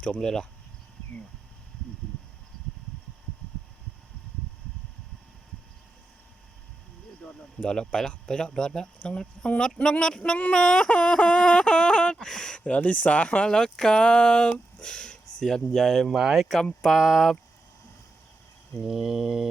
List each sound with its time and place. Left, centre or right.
0.2 s speech: centre
7.2 s a sound: centre
7.6 s speech: centre
16.1 s mantra: centre
16.9 s speech: centre
18.9 s mantra: centre